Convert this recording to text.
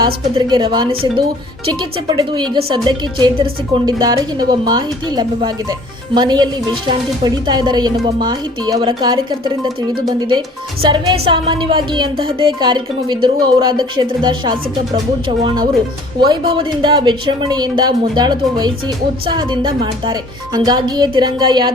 ಆಸ್ಪತ್ರೆಗೆ ರವಾನಿಸಿದ್ದು, ಚಿಕಿತ್ಸೆ ಪಡೆದು ಈಗ ಸದ್ಯಕ್ಕೆ ಚೇತರಿಸಿಕೊಂಡಿದ್ದಾರೆ ಎನ್ನುವ ಮಾಹಿತಿ ಲಭ್ಯವಾಗಿದೆ. ಮನೆಯಲ್ಲಿ ವಿಶ್ರಾಂತಿ ಪಡೀತಾ ಇದ್ದಾರೆ ಎನ್ನುವ ಮಾಹಿತಿ ಅವರ ಕಾರ್ಯಕರ್ತರಿಂದ ತಿಳಿದು ಬಂದಿದೆ. ಸರ್ವೇ ಸಾಮಾನ್ಯವಾಗಿ ಎಂತಹದೇ ಕಾರ್ಯಕ್ರಮವಿದ್ದರೂ ಔರಾದ ಕ್ಷೇತ್ರದ ಶಾಸಕ ಪ್ರಭು ಚವ್ಹಾಣ್ ಅವರು ವೈಭವದಿಂದ, ವಿಜೃಂಭಣೆಯಿಂದ ಮುಂದಾಳತ್ವ ವಹಿಸಿ ಉತ್ಸಾಹದಿಂದ ಮಾಡ್ತಾರೆ. ಹಂಗಾಗಿಯೇ ತಿರಂಗ.